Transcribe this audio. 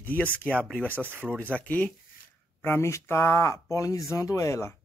Dias que abriu essas flores aqui, para mim estar polinizando ela.